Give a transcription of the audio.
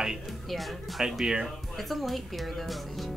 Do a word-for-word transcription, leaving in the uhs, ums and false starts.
Light. Yeah. Light beer. It's a light beer though, so it should